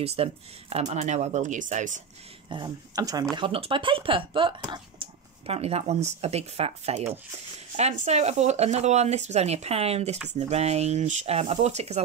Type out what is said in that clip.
Use them, and I know I will use those. I'm trying really hard not to buy paper, but apparently that one's a big fat fail. So I bought another one. This was only £1. This was in the range. I bought it because I